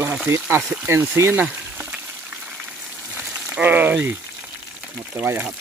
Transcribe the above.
Así, así, encina. Ay, no te vayas a